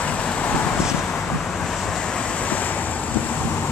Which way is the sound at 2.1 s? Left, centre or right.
Left.